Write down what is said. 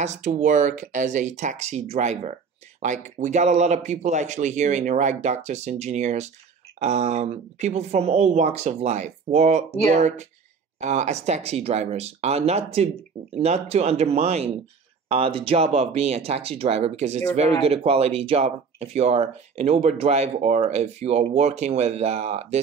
Has to work as a taxi driver. Like, we got a lot of people actually here in Iraq, doctors, engineers, people from all walks of life work as taxi drivers. Not to undermine the job of being a taxi driver, because it's very good a quality job if you are an Uber driver or if you are working with this.